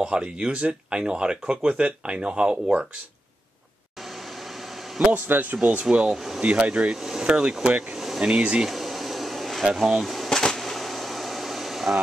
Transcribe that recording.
How to use it, I know how to cook with it, I know how it works. Most vegetables will dehydrate fairly quick and easy at home.